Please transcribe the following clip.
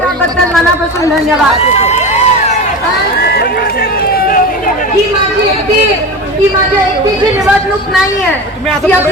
त्याबद्दल मनापासून धन्यवाद. ही माझ्या एकटीची निवडणूक नाहीये. ही.